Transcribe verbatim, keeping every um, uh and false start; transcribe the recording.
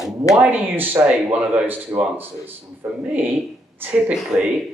And why do you say one of those two answers? And for me, typically,